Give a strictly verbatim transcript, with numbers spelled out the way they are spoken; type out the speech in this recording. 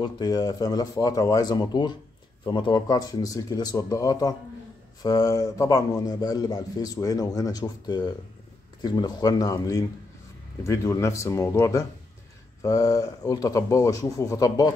قلت هي فيها ملف قاطع وعايزه موتور، فما توقعتش ان السلك الأسود ده قاطع. فطبعا وأنا بقلب على الفيس وهنا وهنا شفت كتير من اخواننا عاملين فيديو لنفس الموضوع ده، فقلت اطبقه واشوفه، فطبقت.